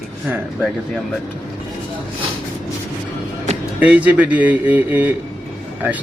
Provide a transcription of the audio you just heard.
হ্যাঁ, ব্যাগে দিয়ে আমরা একটু এই যে বেডি এই এই এই।